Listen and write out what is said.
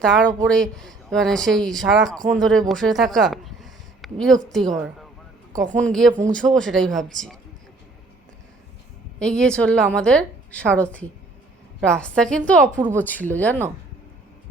তার ওপরে মানে সেই সারাক্ষণ ধরে বসে থাকা বিরক্তিকর। কখন গিয়ে পৌঁছবো সেটাই ভাবছি। এগিয়ে চললো আমাদের সারথি। রাস্তা কিন্তু অপূর্ব ছিল জানো।